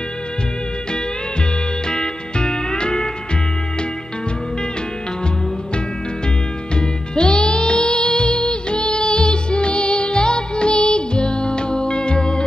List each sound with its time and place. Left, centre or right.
1.9 s music: left
6.7 s music: left